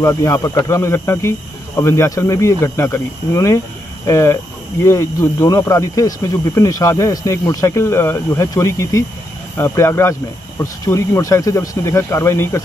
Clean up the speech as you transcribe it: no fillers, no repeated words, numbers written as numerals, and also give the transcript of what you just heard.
बाद यहाँ पर कटरा में घटना की और विंध्याचल में भी एक घटना करी। इन्होंने ये जो दोनों अपराधी थे, इसमें जो विपिन निषाद है, इसने एक मोटरसाइकिल जो है चोरी की थी प्रयागराज में, और उस चोरी की मोटरसाइकिल से जब इसने देखा कार्रवाई नहीं कर